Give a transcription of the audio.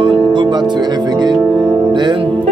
Go back to F again. Then.